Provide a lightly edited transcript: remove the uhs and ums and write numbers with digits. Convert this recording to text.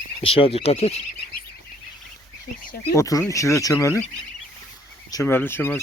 Işığa dikkat et. Oturun ikiniz de çömelin. Çömelin, çömelin.